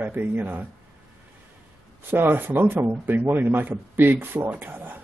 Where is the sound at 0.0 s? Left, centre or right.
Right.